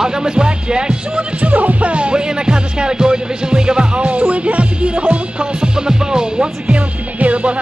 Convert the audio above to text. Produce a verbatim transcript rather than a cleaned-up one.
I got Miss Whack Jack. So what to the whole pack? We're in a contest category division league of our own. So if you have to get a hold of, call us up on the phone. Once again, I'm Skippy K, the.